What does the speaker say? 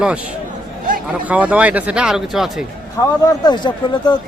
Loss. আরো খাওয়া দাওয়া এটা সেটা আরো কিছু আছে। খাওয়া দাওয়ার তো হিসাব করলে তো।